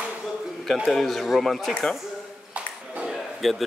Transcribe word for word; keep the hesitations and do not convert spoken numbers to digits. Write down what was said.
You can tell it's romantic, huh? Get the